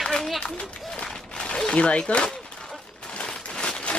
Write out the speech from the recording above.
You like them?